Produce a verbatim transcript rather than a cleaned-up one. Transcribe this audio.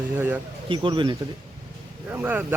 হাজার। কি করবেন এটা দিয়ে? আমরা।